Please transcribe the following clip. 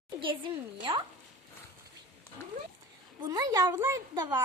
Gezinmiyor. Buna yavrular da var.